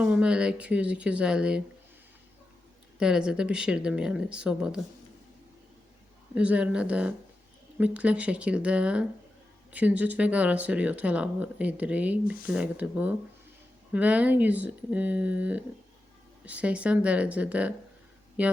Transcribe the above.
Amma mən elə 200-250 dərəcədə bişirdim, yəni sobada. Üzərinə də mütləq şəkildə küncüt və qara sürüyotu əlavə edirik. Mütləqdir bu. Və 180 dərəcədə.